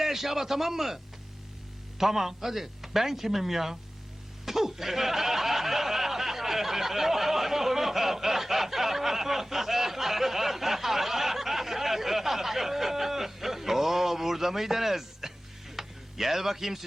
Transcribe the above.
Şaba, tamam mı? Tamam. Hadi. Ben kimim ya? Oo, burada mıydınız? Gel bakayım.